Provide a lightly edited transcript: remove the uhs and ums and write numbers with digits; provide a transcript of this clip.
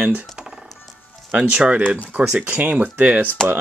And Uncharted. Of course, it came with this, but